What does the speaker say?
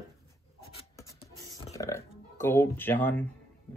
Got a gold John.